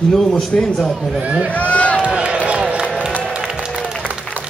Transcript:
Die Null muss stehen, sagt man da, ne?